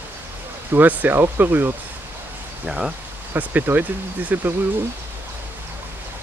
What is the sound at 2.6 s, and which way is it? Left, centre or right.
Speech, centre.